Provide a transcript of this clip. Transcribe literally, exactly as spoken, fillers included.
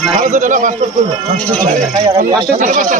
সাড়ে ছয়টা না, পাঁচটা। পাঁচটা।